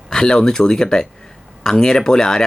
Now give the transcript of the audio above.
അല്ല, ഒന്ന് ചോദിക്കട്ടെ, അങ്ങേരെ പോലെ ആരാ?